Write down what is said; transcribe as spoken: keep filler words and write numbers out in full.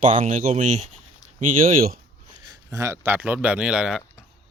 ปางนี่ก็มี มีเยอะอยู่ นะฮะตัดรถแบบนี้แหละนะฮะ